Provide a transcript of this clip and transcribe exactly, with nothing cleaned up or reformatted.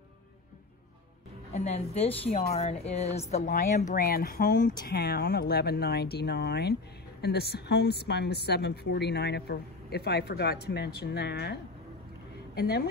And then this yarn is the Lion Brand Hometown, eleven ninety-nine. And this homespun was seven forty-nine if, if I forgot to mention that. And then we